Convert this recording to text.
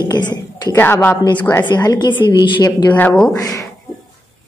तरीके से, ठीक है। अब आपने इसको ऐसे हल्की सी वी शेप जो है वो।